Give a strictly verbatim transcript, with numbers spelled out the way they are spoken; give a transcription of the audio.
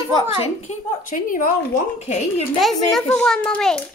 Keep watching, keep watching. You're all wonky. You've There's another one, Mummy.